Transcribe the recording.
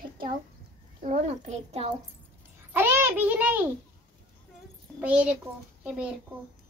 फेंक के आओ, लो ना फेंक के आओ। अरे भी नहीं, बेर को, ये बेर को।